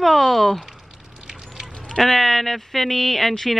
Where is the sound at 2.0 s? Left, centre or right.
Centre.